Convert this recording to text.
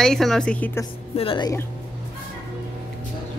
Ahí son los hijitos de la de allá.